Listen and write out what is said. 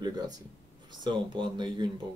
Облигаций. В целом план на июнь был.